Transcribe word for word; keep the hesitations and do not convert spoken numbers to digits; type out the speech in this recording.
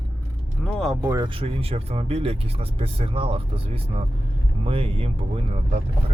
Ну або якщо інші автомобілі якісь на спецсигналах, то, звісно, ми їм повинні надати.